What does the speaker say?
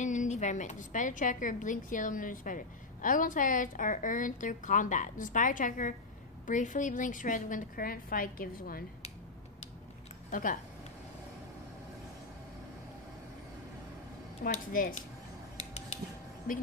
In the environment. The spider tracker blinks yellow when the spider. Other spiders are earned through combat. The spider tracker briefly blinks red when the current fight gives one. Okay. Watch this. We can